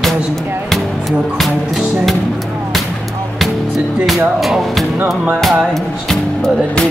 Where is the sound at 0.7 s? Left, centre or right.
Centre.